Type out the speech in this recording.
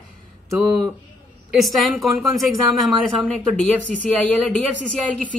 तो इस टाइम कौन कौन से एग्जाम है हमारे सामने? एक तो DFCCIL है। DFCCIL की।